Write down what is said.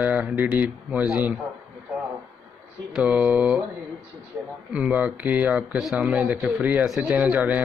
DD Moizin। तो बाकी आपके सामने देखें, फ्री ऐसे चैनल चल रहे हैं।